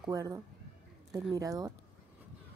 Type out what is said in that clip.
Acuerdo del mirador.